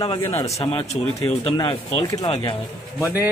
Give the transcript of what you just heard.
કેટલા વાગ્યાના અરસામાં ચોરી થઈ એવું તમને આ કોલ કેટલા વાગે આવ્યો? મને?